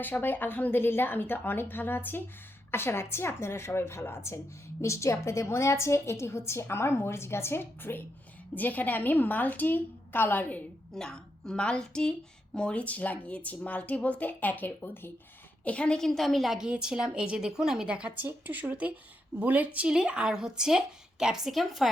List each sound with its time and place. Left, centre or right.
0.0 s a woman's voice: left
10.9 s speech: centre; by 15.1 s left
15.6 s speech: left
16.0 s a woman's voice: centre
16.6 s a woman's voice: centre
18.2 s speech: right
19.9 s a woman's voice: centre